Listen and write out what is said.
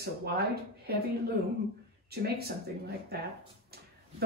A wide, heavy loom to make something like that. The